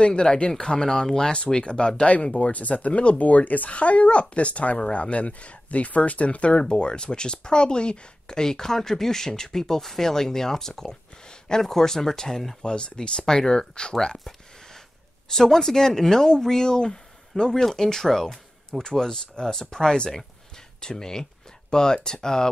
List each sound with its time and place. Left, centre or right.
0.0 s speech: left
2.0 s speech: left
3.2 s speech: left
3.7 s speech: left
6.5 s speech: left
8.3 s speech: centre
12.6 s speech: left
15.2 s speech: centre
18.0 s speech: centre
18.7 s speech: centre